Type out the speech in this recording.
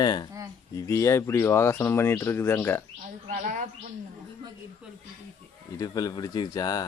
இது ஏன் இப்படி யோகாசனம் பண்ணிட்டு இருக்குது அங்கே? அதுக்கு வளகாப்பு பண்ணணும். இடுப்பில் பிடிச்சிக்கிச்சா?